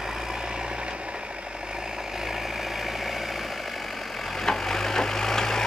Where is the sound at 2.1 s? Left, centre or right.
Centre.